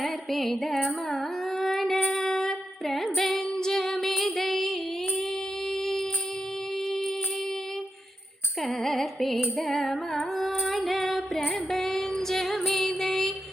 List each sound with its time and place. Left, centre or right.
0.0 s music: centre
0.9 s carnatic music: centre
2.1 s music: centre
4.2 s female singing: centre
5.8 s a sound: centre
8.6 s music: centre
10.7 s female singing: centre